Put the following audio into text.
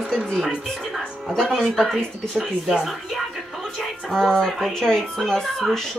99. А так она не по 353, да. Получается, у нас вышло.